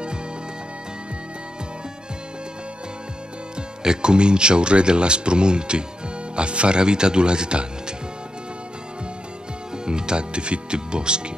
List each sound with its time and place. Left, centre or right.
3.8 s speech: right
9.8 s speech: right